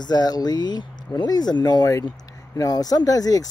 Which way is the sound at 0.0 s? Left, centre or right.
Left.